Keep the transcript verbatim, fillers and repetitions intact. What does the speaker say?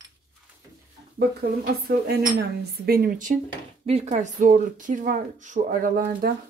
Bakalım, asıl en önemlisi benim için birkaç zorlu kir var şu aralarda.